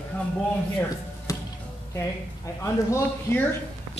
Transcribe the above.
Come boom here. Okay, I underhook here.